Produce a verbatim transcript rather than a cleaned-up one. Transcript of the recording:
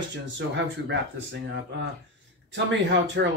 So how should we wrap this thing up? Uh, tell me how Terra.